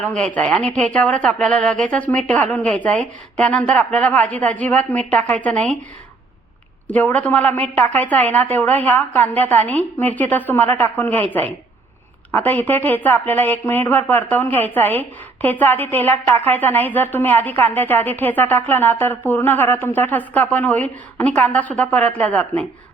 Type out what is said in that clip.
घालून घ्यायचा आहे आणि ठेच्यावरच आपल्याला लगेचच मीठ घालून घ्यायचं आहे. त्यानंतर आपल्याला भाजीत अजिबात मीठ टाकायचं नाही. जेवढं तुम्हाला मीठ टाकायचं आहे ना तेवढं ह्या कांद्यात आणि मिरचीतच तुम्हाला टाकून घ्यायचं आहे. आता इथे ठेचा आपल्याला 1 मिनिटभर परतवून घ्यायचा आहे. ठेचा आधी तेलात टाकायचा नाही. जर तुम्ही आधी कांद्याच्या आधी ठेचा टाकला ना तर पूर्ण घरात तुमचा ठसका पण होईल आणि कांदासुद्धा परतला जात नाही.